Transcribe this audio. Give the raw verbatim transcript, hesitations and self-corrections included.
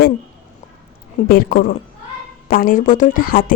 বের করুন। পানির বোতলটা হাতে।